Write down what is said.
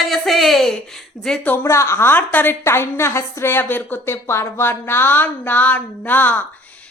গেছে যে তোমরা আর তারে টাইম না হ্যাসরেয়া বের করতে পারবা না, না, না।